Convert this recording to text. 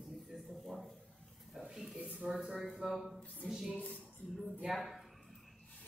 Used this before? A peak expiratory flow machine? Yeah?